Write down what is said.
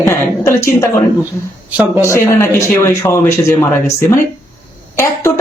হ্যাঁ, তাহলে চিন্তা করেন, সে নাকি সে ওই সমাবেশে যে মারা গেছে, মানে এতটা।